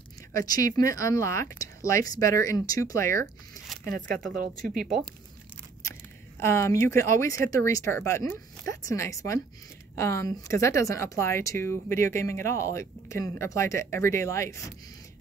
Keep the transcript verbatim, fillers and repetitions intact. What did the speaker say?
Achievement unlocked. Life's better in two player. And it's got the little two people. Um, you can always hit the restart button. That's a nice one. Um, 'cause that doesn't apply to video gaming at all. It can apply to everyday life.